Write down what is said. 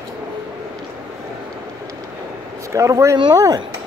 Just gotta wait in line.